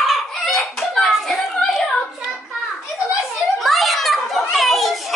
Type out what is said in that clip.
Zobaczcie na moją! Zobaczcie na moją!